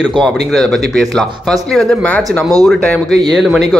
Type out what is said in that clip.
இருக்கும் அப்படிங்கிறத பத்தி பேசலாம். ஃபர்ஸ்ட்லி வந்து மேட்ச் நம்ம ஊர் டைமுக்கு 7 மணிக்கு.